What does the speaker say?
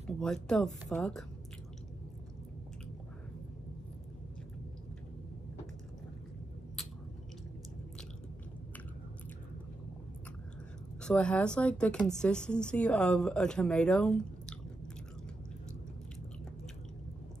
What the fuck? So it has like the consistency of a tomato.